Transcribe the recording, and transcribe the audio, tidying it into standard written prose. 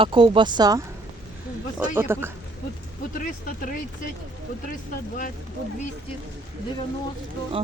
А ковбаса? Ковбаса є Отак. по 330, по 320, по 290.